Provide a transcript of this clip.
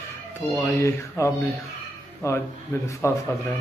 तो आइए, आपने आज मेरे साथ साथ रहना।